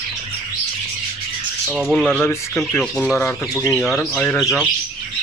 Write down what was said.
Ama bunlarda bir sıkıntı yok. Bunları artık bugün yarın ayıracağım.